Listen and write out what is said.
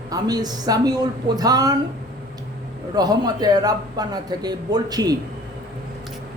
আমি সামিউল প্রধান, রহমতে রাব্বানা থেকে বলছি।